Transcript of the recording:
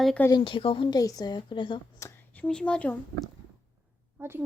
아직까지는 제가 혼자 있어요. 그래서 심심하죠. 아직.